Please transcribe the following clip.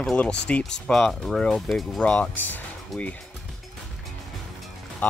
A little steep spot, real big rocks. We